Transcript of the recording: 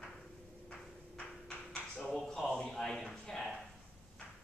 So we'll call the eigenket.